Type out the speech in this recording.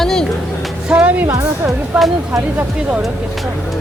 사람이 많아서 여기 바는 자리 잡기도 어렵겠어.